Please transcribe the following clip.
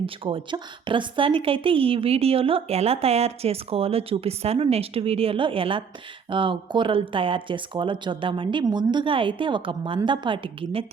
ప్రస్తుతానికైతే ఈ వీడియోలో ఎలా తయారు చేసుకోవాలో చూపిస్తాను. నెక్స్ట్ వీడియోలో ఎలా కూరలు తయారు చేసుకోవాలో చూద్దామండి. ముందుగా అయితే ఒక మందపాటి గిన్నె.